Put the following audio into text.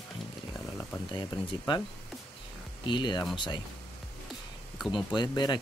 Agregarlo a la pantalla principal y le damos ahí. Y como puedes ver,